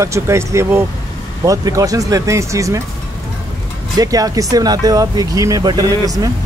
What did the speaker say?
लग चुका है, इसलिए वो बहुत प्रिकॉशंस लेते हैं इस चीज़ में। ये क्या किससे बनाते हो आप? ये घी में, बटर में, किसमें?